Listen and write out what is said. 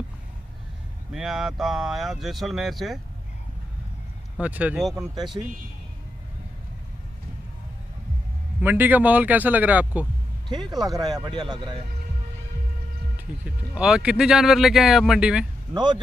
मैं आता आया जैसलमेर से। अच्छा जी। पोकन तहसील। मंडी का माहौल कैसा लग रहा है आपको? ठीक लग रहा है, बढ़िया लग रहा है। ठीक है। और कितने जानवर लेके आए आप मंडी में? 9।